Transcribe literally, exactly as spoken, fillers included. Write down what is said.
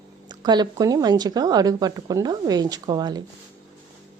కలుపుకొని మంచిగా అడుగు పట్టకుండా వేయించుకోవాలి.